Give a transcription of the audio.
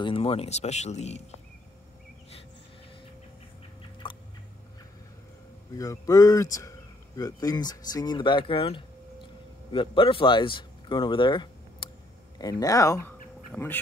In the morning, especially. We got birds, we got things singing in the background, we got butterflies going over there, and now I'm going to show